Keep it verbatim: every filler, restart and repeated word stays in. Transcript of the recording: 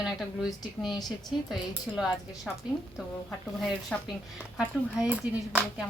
একটা glue stick নিয়ে এসেছি। তো এই ছিল আজকের শপিং। তো ফাটু ভাইয়ের শপিং, ফাটু ভাইয়ের জিনিসগুলো কেমন।